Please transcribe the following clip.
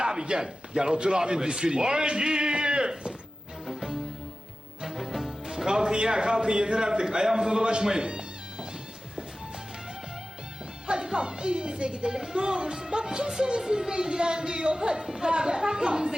Abi gel. Gel otur abi bir süreyim. Haydi! Kalkın ya kalkın, yeter artık. Ayağımıza dolaşmayın. Hadi kalk evimize gidelim ne olursun. Bak kimsenin sizle ilgilendiği yok. Hadi, hadi gel. Kalk evimize.